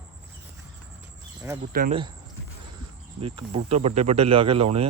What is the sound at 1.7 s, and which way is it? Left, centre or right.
Speech, right.